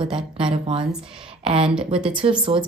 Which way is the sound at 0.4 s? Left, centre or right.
Right.